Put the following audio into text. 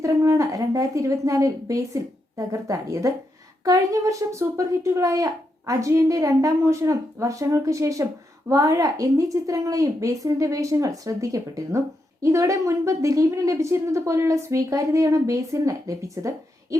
ചിത്രങ്ങളാണ് 2024-ൽ ബേസിൽ തകർത്താടിയത്. കഴിഞ്ഞ വർഷം സൂപ്പർ ഹിറ്റുകളായ അജയന്റെ രണ്ടാം മോഷണം, വർഷങ്ങൾക്ക് ശേഷം, വാഴ എന്നീ ചിത്രങ്ങളെയും ബേസിലിന്റെ വേഷങ്ങൾ ശ്രദ്ധിക്കപ്പെട്ടിരുന്നു. ഇതോടെ മുൻപ് ദിലീപിന് ലഭിച്ചിരുന്നത് പോലുള്ള സ്വീകാര്യതയാണ് ബേസിലിന് ലഭിച്ചത്.